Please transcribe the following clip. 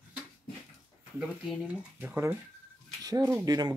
Gamit kini mo. Ako na ba? Sure, di na.